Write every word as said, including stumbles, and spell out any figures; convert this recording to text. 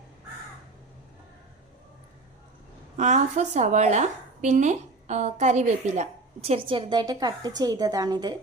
Half സവാള, പിന്നെ കറിവേപ്പില ചെറു ചെറുതായിട്ട് കട്ട് ചെയ്തതാണിത്.